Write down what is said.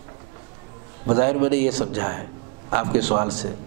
बज़ाहिर मैंने ये समझा है आपके सवाल से।